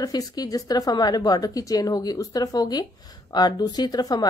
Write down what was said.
तरफ इसकी जिस तरफ हमारे बॉर्डर की चेन होगी उस तरफ होगी और दूसरी तरफ हमारे।